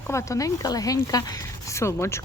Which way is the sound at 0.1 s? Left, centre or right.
Centre.